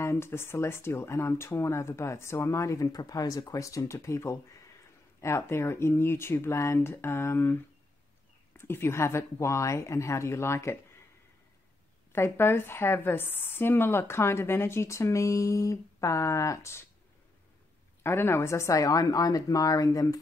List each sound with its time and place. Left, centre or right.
0.0 s a woman's voice: left
2.9 s a woman's voice: left
8.5 s a woman's voice: left
12.1 s a woman's voice: left
18.0 s a woman's voice: left